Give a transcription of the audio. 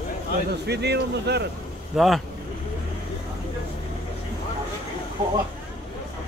Pa za svi da imamo zaradu. Da.